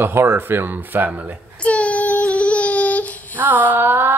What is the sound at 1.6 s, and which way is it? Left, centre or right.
Child singing, left.